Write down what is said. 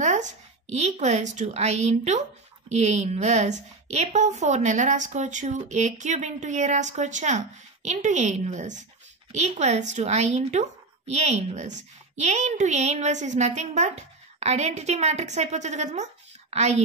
Inverse equals to I into A inverse. A power ఫోర్ని ఎలా రాసుకోవచ్చు? ఏ cube into A రాసుకోవచ్చా? Into A inverse equals to I into A inverse. A into A inverse is nothing but identity matrix అయిపోతుంది కదమ్మా. I.